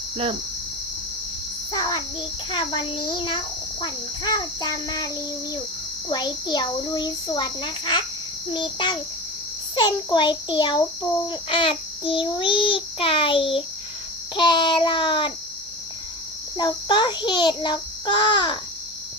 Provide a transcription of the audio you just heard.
เริ่ม สวัสดีค่ะวันนี้นะขวัญข้าวจะมารีวิวก๋วยเตี๋ยวลุยสวนนะคะ มีตั้ง เส้นก๋วยเตี๋ยวปูอัดกีวีไก่ แครอท แล้วก็เห็ดแล้วก็